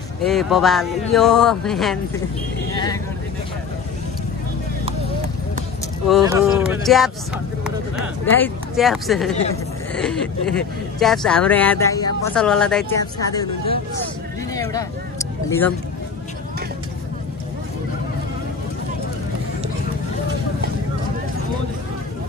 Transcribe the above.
ए बबाल यो म्यान। ओहो च्याप्स गाइस, च्याप्स च्याप्स हाम्रो यहाँ दाइ, यहाँ पसलवाला दाइ च्याप्स खाँदै हुनुहुन्छ। लिने एउटा लिगम।